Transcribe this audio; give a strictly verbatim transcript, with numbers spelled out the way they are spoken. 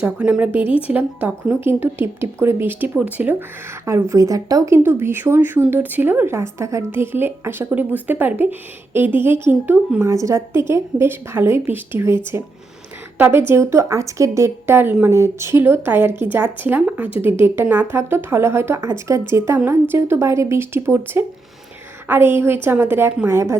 যখন আমরা বেরিয়েছিলাম তখনও কিন্তু টিপ টিপ করে বৃষ্টি পড়ছিল, আর ওয়েদারটাও কিন্তু ভীষণ সুন্দর ছিল। রাস্তাঘাট দেখলে আশা করি বুঝতে পারবে, এইদিকে কিন্তু মাঝরাত থেকে বেশ ভালোই বৃষ্টি হয়েছে। তবে যেহেতু আজকের ডেটটা মানে ছিল তাই আর কি যাচ্ছিলাম, আর যদি ডেটটা না থাকতো তাহলে হয়তো আজকে আর যেতাম না, যেহেতু বাইরে বৃষ্টি পড়ছে। আর এই হয়েছে আমাদের এক মায়াবাজার।